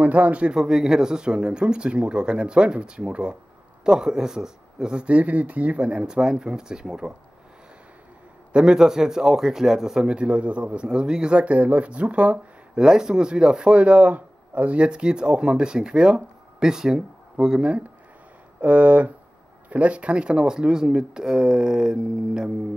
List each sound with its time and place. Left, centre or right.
0.0 s speech: right
0.6 s speech: centre
8.5 s speech: centre
10.0 s speech: right